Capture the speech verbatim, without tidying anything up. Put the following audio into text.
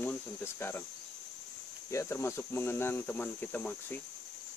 Sampai sekarang. Ya, termasuk mengenang teman kita Maksi.